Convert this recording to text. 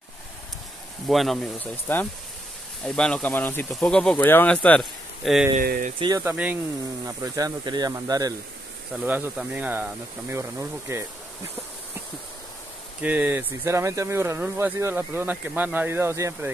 Bueno, amigos, ahí está. Ahí van los camaroncitos. Poco a poco ya van a estar. Sí, yo también aprovechando quería mandar el saludazo también a nuestro amigo Ranulfo, que sinceramente, amigo Ranulfo ha sido de las personas que más nos ha ayudado siempre.